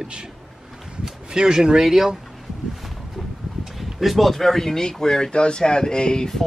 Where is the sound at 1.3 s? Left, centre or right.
Centre.